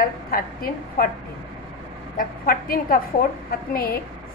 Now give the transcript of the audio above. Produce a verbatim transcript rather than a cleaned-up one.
Thirteen, fourteen. Fourteen का four, हाथ में एक।